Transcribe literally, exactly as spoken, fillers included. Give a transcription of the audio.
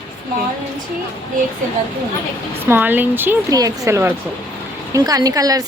Small నుంచి three XL వరకు ఉంది. స్మాల్ నుంచి త్రీ ఎక్స్ఎల్ వరకు. ఇంకా అన్ని కలర్స్.